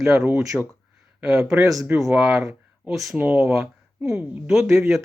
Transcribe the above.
Для ручок, прес-бювар, основа. Ну, до 9.